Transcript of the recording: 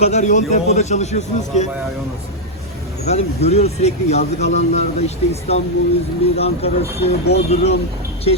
Kadar yoğun tempoda çalışıyorsunuz ki. Bayağı yoğunuz. Efendim görüyoruz sürekli yazlık alanlarda işte İstanbul, İzmir, Ankara'sı, Bodrum,